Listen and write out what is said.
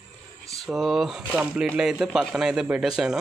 So completely అయితే పక్కన అయితే పెట్టేశాను.